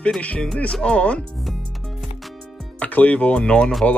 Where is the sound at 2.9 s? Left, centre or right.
Left.